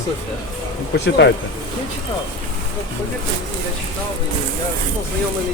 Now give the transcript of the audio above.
Ну, почитайте. Я читав. Ну, повірте мені, я читав, і я, ну, знайомий.